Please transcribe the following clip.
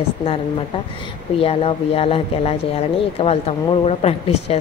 చేస్తున్నారనమాట, ఉయ్యాలకి ఎలా చేయాలని. ఇక వాళ్ళ తమ్ముడు కూడా ప్రాక్టీస్.